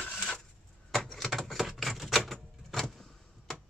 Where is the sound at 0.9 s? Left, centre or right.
Centre.